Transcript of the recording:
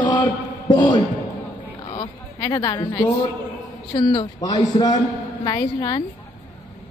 ও, এটা দারুণ হয়েছে, সুন্দর। 22 রান। 22 রান।